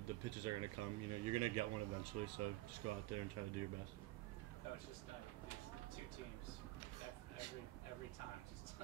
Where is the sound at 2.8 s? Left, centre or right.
Right.